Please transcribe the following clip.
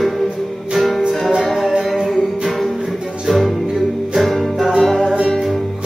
ไทย จมกับน้ำตา